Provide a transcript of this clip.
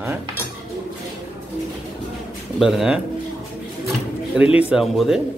பாருங்க, ரிலீஸ் ஆகும்போது.